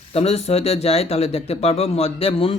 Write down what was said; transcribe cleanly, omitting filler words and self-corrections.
তো আমরা যদি সহিতে যাই তাহলে দেখতে পারবো মধ্যে মুন।